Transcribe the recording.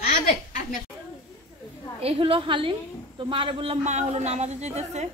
এই হলো হালিম। তো মারে বললাম, মা হলো নামাজে যেতেছে।